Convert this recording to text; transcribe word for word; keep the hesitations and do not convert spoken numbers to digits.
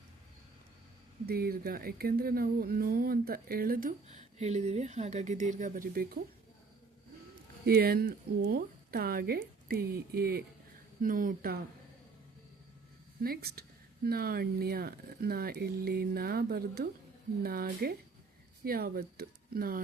ದೀರ್ಘ, ಏಕೆಂದರೆ ನಾವು ನೋ ಅಂತ ಎಳೆದು ಹೇಳಿದ್ದೀವಿ, ಹಾಗಾಗಿ ದೀರ್ಘ ಬರಿಬೇಕು. ಎನ್ ಓ ಟಾಗೆ ಟಿ ಎ, ನೋಟ. ನೆಕ್ಸ್ಟ್ ನಾಣ್ಯ. ನಾ ಇಲ್ಲಿ ನಾ ಬರೆದು ನಾಗೆ ಯಾವತ್ತು. ನಾ.